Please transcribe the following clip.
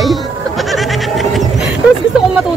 Tapos gusto kong matuto.